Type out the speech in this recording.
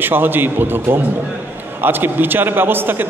সহজেই বোধগম্য। আজকে বিচার ব্যবস্থাকে